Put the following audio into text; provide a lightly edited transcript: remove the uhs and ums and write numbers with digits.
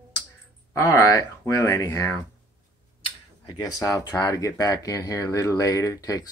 All right, well, anyhow, I guess I'll try to get back in here a little later, take